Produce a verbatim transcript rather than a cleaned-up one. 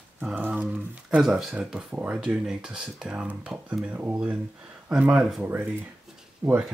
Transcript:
Um, as I've said before, I do need to sit down and pop them in, all in. I might have already worked.